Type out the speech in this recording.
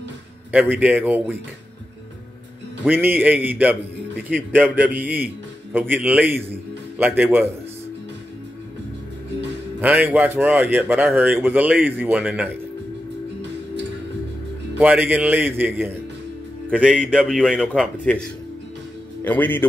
Every daggone week. We need AEW to keep WWE from getting lazy like they was. I ain't watched Raw yet, but I heard it was a lazy one tonight. Why they getting lazy again? Because AEW ain't no competition. And we need to